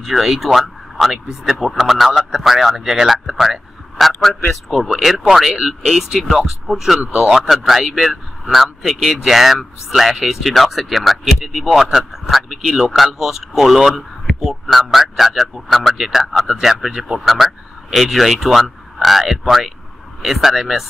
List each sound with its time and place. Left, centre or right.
0.0 s speech: centre
5.5 s speech: centre
5.8 s speech: centre
7.1 s speech: centre
7.3 s speech: centre